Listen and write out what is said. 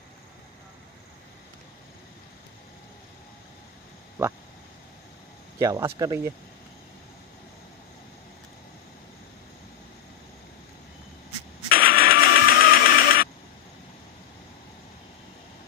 वाह, क्या आवाज़ कर रही है।